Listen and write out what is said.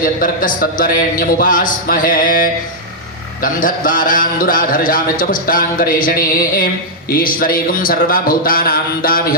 యద్వర్గస్తద్వరేణ్యముపాస్మహే. గంధద్వారాం దురాధర్షామి చ పుష్టాంకరీషిణీం ఈశ్వరీకం సర్వభూతానాం దామిహ.